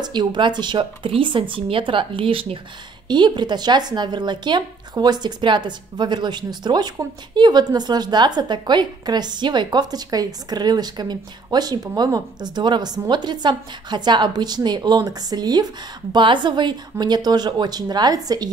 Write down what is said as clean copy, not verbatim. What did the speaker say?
И убрать еще 3 сантиметра лишних. И притачать на оверлоке, хвостик спрятать в оверлочную строчку и вот наслаждаться такой красивой кофточкой с крылышками. Очень, по-моему, здорово смотрится, хотя обычный лонгслив, базовый, мне тоже очень нравится. И